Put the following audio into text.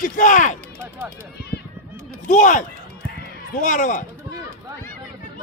Тікай! Вдоль! Здорово!